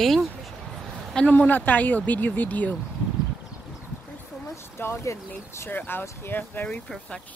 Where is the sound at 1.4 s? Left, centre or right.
Left.